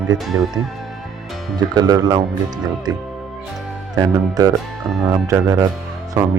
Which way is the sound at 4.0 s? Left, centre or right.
Centre.